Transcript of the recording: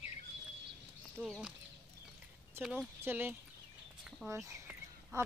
तो चलो चलें और आप।